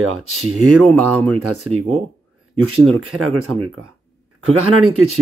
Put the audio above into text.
지혜로 마음을 다스리고 육신으로 쾌락을 삼을까? 그가 하나님께